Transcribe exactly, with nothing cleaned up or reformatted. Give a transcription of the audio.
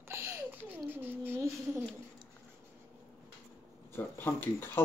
It's got pumpkin color.